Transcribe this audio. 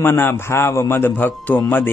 मना भाव मद भक्तो मद।